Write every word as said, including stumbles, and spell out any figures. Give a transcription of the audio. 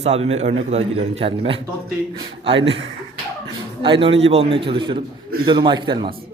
Abime örnek olarak gidiyorum kendime. Totti. Aynı aynı onun gibi olmaya çalışıyorum. İdolüm Aykut Elmas.